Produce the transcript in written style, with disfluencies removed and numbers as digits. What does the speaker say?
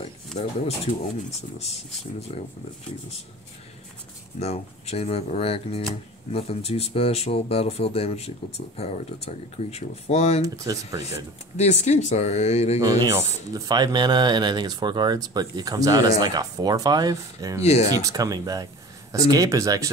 There was 2 omens in this as soon as I opened it. Jesus. No. Chainweb Aracnir. Nothing too special. Battlefield damage equal to the power to target creature with flying. It's pretty good. The escape's alright, I guess. Well, you know, the 5 mana and I think it's 4 cards, but it comes out as like a 4/5 and it keeps coming back. Escape is actually.